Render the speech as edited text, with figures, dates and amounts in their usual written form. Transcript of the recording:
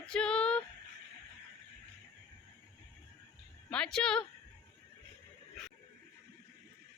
Machu, Machu.